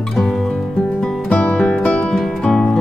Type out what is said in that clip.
(no speech)